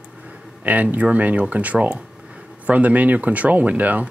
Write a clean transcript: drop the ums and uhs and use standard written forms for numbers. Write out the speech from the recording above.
and your manual control. From the manual control window,